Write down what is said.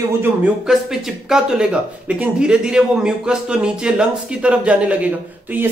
वो जो म्यूकस पे चिपका तो लेगा, लेकिन धीरे धीरे वो म्यूकस तो नीचे लंग्स की तरफ जाने लगेगा। तो ये